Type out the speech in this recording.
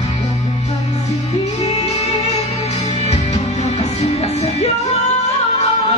Huwag mong pansinin ang makasira sa'yo.